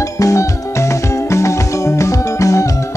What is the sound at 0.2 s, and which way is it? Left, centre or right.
Music, left.